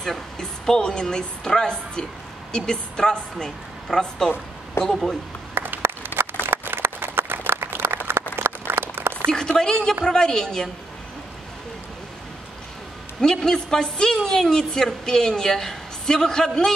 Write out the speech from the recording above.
Исполненный страсти и бесстрастный простор голубой. Стихотворение про варенье. Нет ни спасения, ни терпения. Все выходные.